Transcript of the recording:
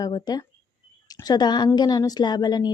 ಆಗುತ್ತೆ. ಸೊ ಅದು ಹಾಗೆ ನಾನು ಸ್ಲ್ಯಾಬೆಲ್ಲ.